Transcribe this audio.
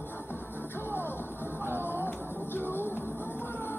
Come on, are you ready?